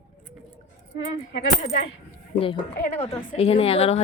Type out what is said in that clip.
11,000। যাই হোক, এখানে কত আছে? এখানে 11।